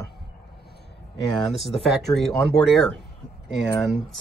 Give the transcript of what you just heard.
And this is the factory onboard air. And